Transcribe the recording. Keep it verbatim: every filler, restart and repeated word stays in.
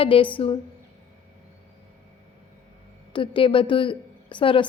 દેશું તો તે બધું સરસ.